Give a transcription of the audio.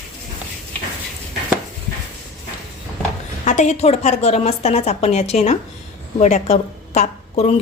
आता हे थोडंफार गरम असतानाच आपण याचे ना वड्या काप करून.